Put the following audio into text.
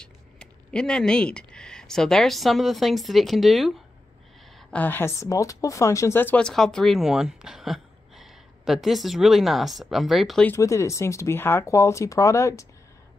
Isn't that neat? So there's some of the things that it can do. Has multiple functions. That's why it's called 3-in-1. But this is really nice. I'm very pleased with it. It seems to be high quality product.